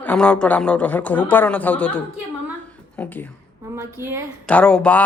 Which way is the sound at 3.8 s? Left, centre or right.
Centre.